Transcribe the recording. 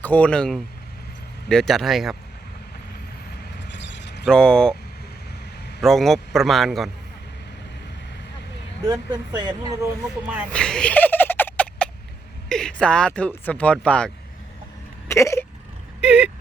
โคหนึ่ง เดี๋ยวจัดให้ครับ รองบประมาณก่อน เดือนเป็นแสนมารวมงบประมาณ สาธุสมพรปาก